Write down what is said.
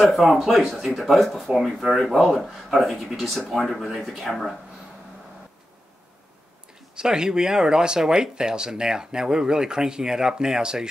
So far I'm pleased. I think they're both performing very well, and I don't think you'd be disappointed with either camera. So here we are at ISO 8000 now. Now we're really cranking it up now, so you